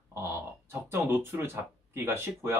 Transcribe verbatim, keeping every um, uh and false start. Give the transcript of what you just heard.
어, 적정 노출을 잡기가 쉽고요.